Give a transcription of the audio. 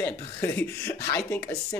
Simp. I think a simp.